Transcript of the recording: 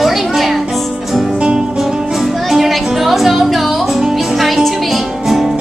Morning dance. And you're like, no, no, no, be kind to me.